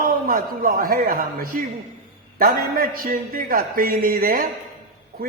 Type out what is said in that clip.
မှသူ့လောက်အဟဲ့အဟာမရှိဘူး။ဒါပေမဲ့ခြင်္သေ့ကသေနေတယ်။ ခွေး။